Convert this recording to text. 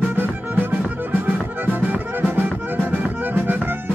(no speech)